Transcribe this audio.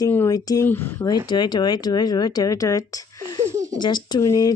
Waiting, wait, wait, wait, wait, wait, wait, wait, just 2 minute.